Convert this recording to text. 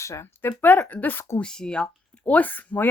Тепер дискусія. Ось моя.